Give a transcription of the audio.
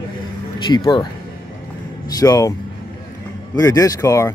Cheaper. So look at this car.